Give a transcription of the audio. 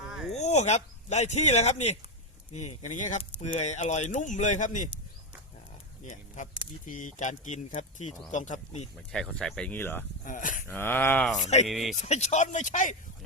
โอ้ครับได้ที่แล้วครับนี่ นี่กันอย่างเงี้ยครับเปื่อยอร่อยนุ่มเลยครับนี่ เนี่ยครับวิธีการกินครับที่ถูกต้องครับนี่ ไม่ใช่เขาใส่ไปอย่างนี้เหรอ อ่า อ้าวนี่ ใส่ช้อนไม่ใช่